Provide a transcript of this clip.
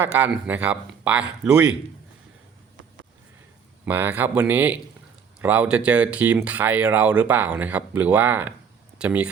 กันนะครับ ไปลุย มาครับวันนี้ เราจะเจอทีมไทยเราหรือเปล่านะครับ หรือว่าจะมี